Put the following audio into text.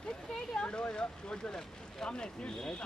Straight over here, towards your left. सामने.